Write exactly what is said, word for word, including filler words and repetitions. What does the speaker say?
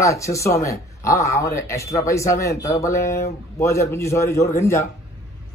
छह सौ में। हाँ, और एक्स्ट्रा पैसा में तो भले दो हजार पच्चीस सौ वाली जोड़ गंजा।